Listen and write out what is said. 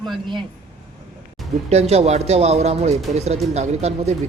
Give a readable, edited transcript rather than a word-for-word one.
मागणी आहे. बिबट्यांच्या वाढत्या वावरामुळे परिसरातील नागरिकांमध्ये भीती.